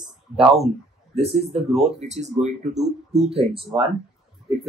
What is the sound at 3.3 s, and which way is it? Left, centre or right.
Speech, centre.